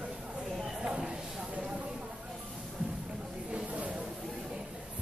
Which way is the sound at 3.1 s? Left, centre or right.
Centre.